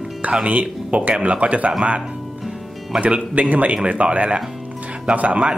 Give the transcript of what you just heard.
คราวนี้โปรแกรมเราก็จะสามารถ มันจะเด้งขึ้นมาเองเลยต่อได้แล้ว เราสามารถ